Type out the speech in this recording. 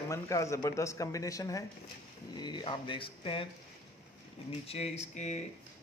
Lemon का ज़बरदस्त combination है, ये आप देख सकते हैं। नीचे इसके।